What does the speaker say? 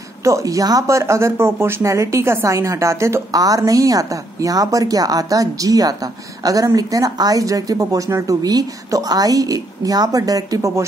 तो यहाँ पर अगर प्रोपोर्शनैलिटी का साइन हटाते तो R नहीं आता, यहाँ पर क्या आता, G आता। अगर हम लिखते हैं ना I is directly proportional to V, तो I यहाँ पर डायरेक्टली प्रोपोर्शनल।